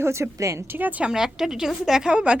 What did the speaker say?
হচ্ছে প্লেন, ঠিক আছে? আমরা একটা ডিটেলস দেখাবো, বাকি।